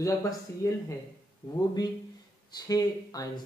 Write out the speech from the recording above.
जो आपका Cl है वो भी 6 आयंस।